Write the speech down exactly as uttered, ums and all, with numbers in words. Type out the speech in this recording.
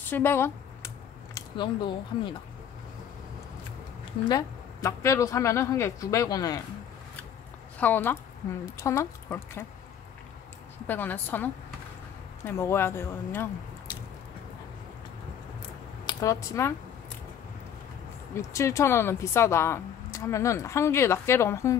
칠백 원? 그 정도 합니다. 근데 낱개로 사면은 한 개에 구백 원에 사거나 음, 천 원? 그렇게 구백 원에서 천 원? 네, 먹어야 되거든요. 그렇지만 육, 칠천 원은 비싸다 하면은 한 개 낱개로 한